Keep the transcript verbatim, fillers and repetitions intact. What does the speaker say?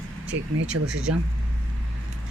Çekmeye çalışacağım.